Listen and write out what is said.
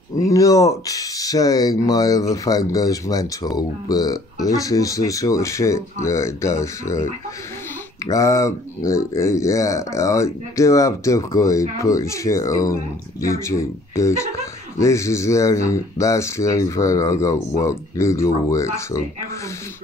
Not saying my other phone goes mental, but this is the sort of shit that it does. So, yeah, I do have difficulty putting shit on YouTube because this is the only, that's the only phone I got what Google works on.